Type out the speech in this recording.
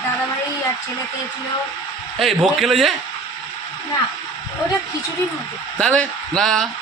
দাদাভাই আর ছেলে খেয়েছিল। এই ভোগ খেলে যে? না, ওটা খিচুড়ির মতো। তাহলে না।